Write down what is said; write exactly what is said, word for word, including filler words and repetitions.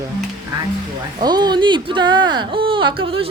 아주 좋아. 어, 언니 이쁘다. 어, 아까보다 훨씬.